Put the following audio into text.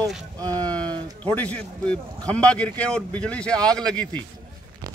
थोड़ी सी खंबा गिर के और बिजली से आग लगी थी।